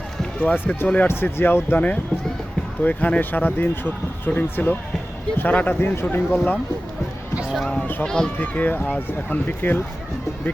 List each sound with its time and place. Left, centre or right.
0.3 s speech: left
1.7 s speech: left
8.0 s speech: centre
8.4 s speech: left